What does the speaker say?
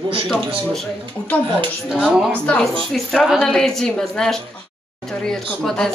U tom položaju. U tom položaju? Stalno. I strogo na leđima, znaš. To rijetko ko da je.